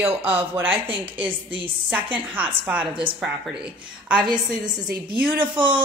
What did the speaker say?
Of what I think is the second hotspot of this property. Obviously, this is a beautiful